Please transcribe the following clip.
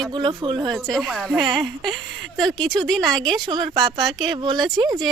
এগুলো ফুল হয়েছে। হ্যাঁ, তো কিছুদিন আগে সোনুর পাপাকে বলেছি যে।